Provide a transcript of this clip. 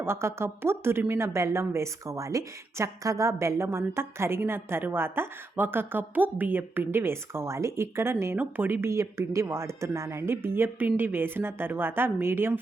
ఒక కప్పు తురిమిన బెల్లం వేసుకోవాలి. చక్కగా బెల్లం అంతా కరిగిన తరువాత ఒక కప్పు బియ్యపిండి వేసుకోవాలి. ఇక్కడ నేను పొడి బియ్యపిండి వాడుతున్నానండి. బియ్యపిండి వేసిన తరువాత మీడియం